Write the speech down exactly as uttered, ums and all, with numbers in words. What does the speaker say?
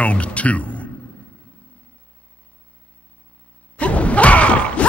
Round two.